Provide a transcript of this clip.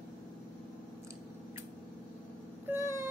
(no speech)